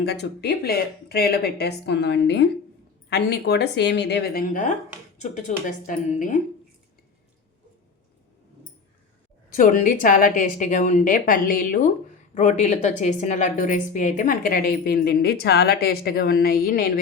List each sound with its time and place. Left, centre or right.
0.0 s a woman's voice: left
9.6 s a woman's voice: left